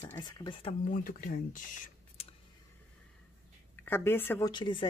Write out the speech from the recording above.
Essa cabeça tá muito grande. Cabeça, eu vou utilizar.